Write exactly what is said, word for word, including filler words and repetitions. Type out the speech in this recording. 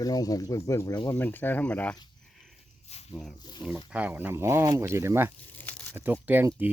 ลองหงเปื้องๆแล้วว่ามันใช่ธรรมดา มะพร้าวน้ำหอมก็สิได้มา ตกแต่งกี